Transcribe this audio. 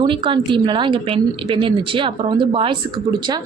Unicorn தீம்லலாம் இங்கே pen இருந்துச்சு. அப்புறம் வந்து பாய்ஸுக்கு பிடிச்ச.